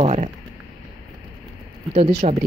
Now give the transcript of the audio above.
Então, deixa eu abrir.